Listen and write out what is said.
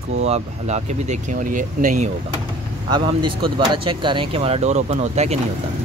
को आप हिला के भी देखें और ये नहीं होगा। अब हम इसको दोबारा चेक कर रहे हैं कि हमारा डोर ओपन होता है कि नहीं होता।